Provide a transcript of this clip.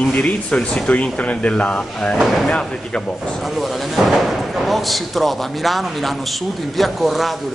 L'indirizzo e il sito internet della MMA Atletica Box. Allora, l'MMA Atletica Box si trova a Milano, Milano Sud, in via Corrado.